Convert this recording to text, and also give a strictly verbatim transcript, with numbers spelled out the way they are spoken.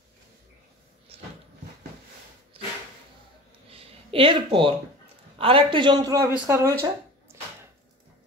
এরপর আর একটি যন্ত্র আবিষ্কার হয়েছে।